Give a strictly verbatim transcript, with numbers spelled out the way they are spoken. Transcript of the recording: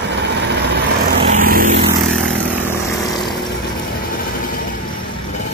(no speech)